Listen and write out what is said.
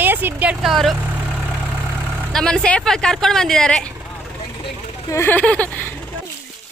S Idyadka ಅವರು ನಮ್ಮನ್ನು ಸೇಫಾಗಿ ಕರ್ಕೊಂಡು ಬಂದಿದ್ದಾರೆ.